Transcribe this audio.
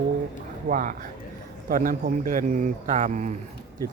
ว่า ตอนนั้นผมเดินตามจิต